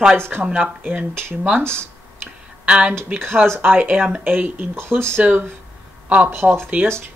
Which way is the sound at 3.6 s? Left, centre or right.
Right.